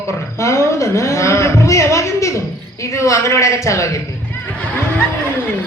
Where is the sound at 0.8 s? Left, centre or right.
Left.